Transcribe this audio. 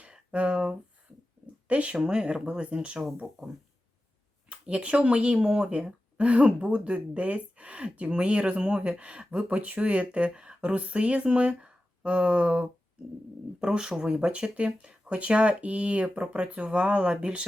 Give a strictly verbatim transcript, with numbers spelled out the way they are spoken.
Те, що ми робили з іншого боку. Якщо в моїй мові будуть десь, в моїй розмові ви почуєте русизми, прошу вибачити, хоча і пропрацювала більше.